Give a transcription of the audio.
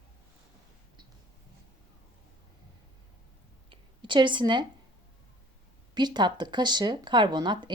İçerisine bir tatlı kaşığı karbonat.